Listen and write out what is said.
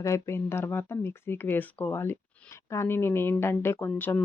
అయిపోయిన తర్వాత మిక్సీకి వేసుకోవాలి. కానీ నేను ఏంటంటే కొంచెం.